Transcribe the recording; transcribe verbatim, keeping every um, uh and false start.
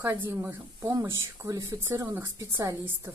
Необходима помощь квалифицированных специалистов.